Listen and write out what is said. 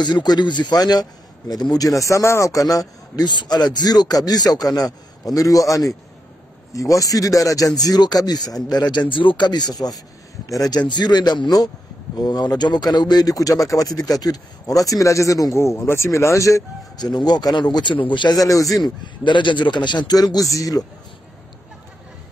Zinu kweli huzifanya, lazima udje na samaha, ukana li suala dziro kabisa, ukana pvanu riwa ani, iwaswili daraja ndziro kabisa, ani daraja ndziro kabisa swafi. Daraja ndziro enda mno, ngapvo wadjamba ukana Ubedi kudjamba kapvatsi dictature. Wandru watsi mélanger ze ndrongoo, wandru watsi mélanger ze ndrongoo, ukana ndrongoo tsi ndrongoo. Sha za leo zinu, daraja ndziro kana chanteur nguzilwa.